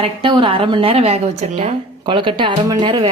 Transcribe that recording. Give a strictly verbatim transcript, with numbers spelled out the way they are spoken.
கரெக்டாக ஒரு அரை மணி நேரம் வேக வச்சிடலாம். கொழுக்கட்டை அரை மணி நேரம்.